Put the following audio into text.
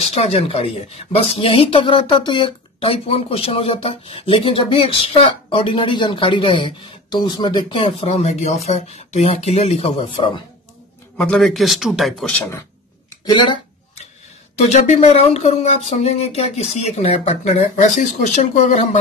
Extra जानकारी है, बस यहीं तक रहता तो ये टाइप 1 क्वेश्चन हो जाता है, लेकिन जब भी एक्स्ट्रा ऑर्डिनरी जानकारी रहे तो उसमें देखते हैं फ्रॉम है कि ऑफ है, तो यहाँ क्लियर लिखा हुआ है फ्रॉम, मतलब एक case 2 type question है, क्लियर है। तो जब भी मैं राउंड करूंगा आप समझेंगे क्या कि सी एक नया पार्टनर है। वैसे इस क्वेश्चन को अगर हम